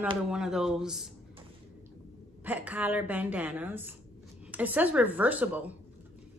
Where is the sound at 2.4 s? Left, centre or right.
Centre.